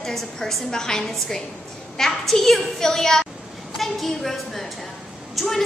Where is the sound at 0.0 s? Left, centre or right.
Centre.